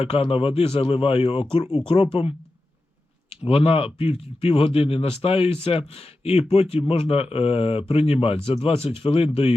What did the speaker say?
Стакана води заливаю укропом. Вона півгодини настаюється, і потім можна приймати за 20 хвилин до.